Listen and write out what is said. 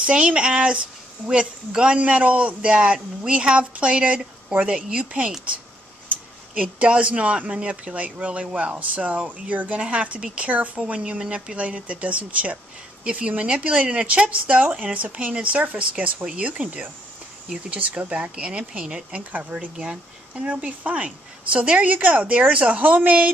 Same as with gunmetal that we have plated or that you paint. It does not manipulate really well. So you're going to have to be careful when you manipulate it that doesn't chip. If you manipulate it and it chips though, and it's a painted surface, guess what you can do? You could just go back in and paint it and cover it again, and it'll be fine. So there you go. There's a homemade